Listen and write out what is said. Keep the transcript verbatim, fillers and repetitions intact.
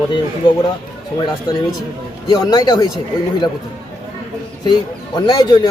আমাদের উকিলবাবুরা সময় রাস্তা নেমেছি। যে অন্যায়টা হয়েছে ওই মহিলার প্রতি, সেই অন্যায়ের জন্য।